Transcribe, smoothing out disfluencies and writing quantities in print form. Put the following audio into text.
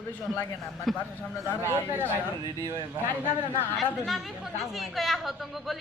বেশি লাগে না, মানে বাসার সামনে দাঁড়ায়। রেডি হয়ে গাড়ি নামে না আড়া। আমি ফোন দিছি, কই আহ তঙ্গ গলি।